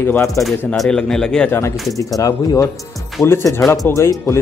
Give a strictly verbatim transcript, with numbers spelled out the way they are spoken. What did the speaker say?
के बाप का जैसे नारे लगने लगे। अचानक स्थिति खराब हुई और पुलिस से झड़प हो गई। पुलिस।